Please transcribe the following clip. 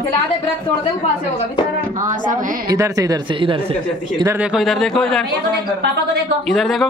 खिला दे, व्रत तोड़ दे, उपास होगा बेचारा। हाँ सब है। इधर से, इधर से, इधर से, इधर देखो, इधर देखो, इधर। भैया को देखो, पापा को देखो, इधर देखो।